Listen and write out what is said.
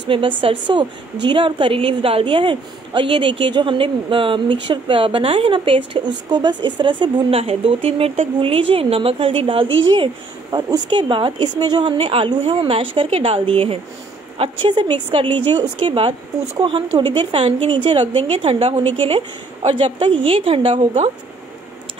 उसमें बस सरसों, जीरा और करी लीव्स डाल दिया है। और ये देखिए जो हमने मिक्सचर बनाया है ना पेस्ट, उसको बस इस तरह से भूनना है। 2-3 मिनट तक भून लीजिए, नमक हल्दी डाल दीजिए। और उसके बाद इसमें जो हमने आलू है वो मैश करके डाल दिए हैं। अच्छे से मिक्स कर लीजिए। उसके बाद उसको हम थोड़ी देर फ़ैन के नीचे रख देंगे ठंडा होने के लिए। और जब तक ये ठंडा होगा